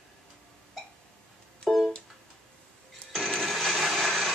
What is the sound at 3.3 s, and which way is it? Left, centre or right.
Blender, centre.